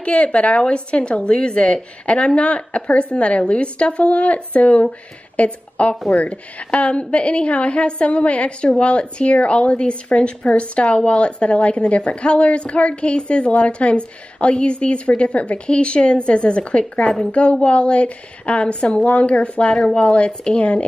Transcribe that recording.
It, but I always tend to lose it, and I'm not a person that I lose stuff a lot, so it's awkward. But anyhow, I have some of my extra wallets here, all of these French purse style wallets that I like in the different colors, card cases. A lot of times I'll use these for different vacations, as a quick grab and go wallet, some longer, flatter wallets, and